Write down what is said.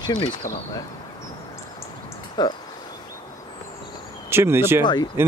Chimneys come up there. Look. Chimneys, yeah. In